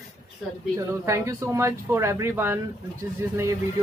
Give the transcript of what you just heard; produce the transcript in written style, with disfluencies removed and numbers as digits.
सर्दी। चलो, thank you so much for everyone जिसने ये वीडियो।